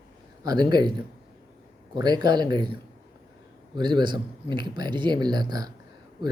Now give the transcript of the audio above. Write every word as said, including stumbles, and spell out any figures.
അതും കഴിഞ്ഞു. കുറേ കാലം കഴിഞ്ഞു. ഒരു ദിവസം എനിക്ക് പരിചയമില്ലാത്ത.